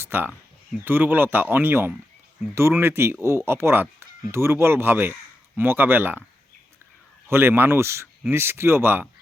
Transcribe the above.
দুর্বলতা, অনিয়ম, দুর্নীতি ও অপরাধ দুর্বলভাবে মোকাবেলা হলে মানুষ নিষ্ক্রিয় বা।